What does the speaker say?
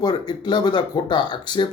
પર એટલા બધા ખોટા આક્ષેપ.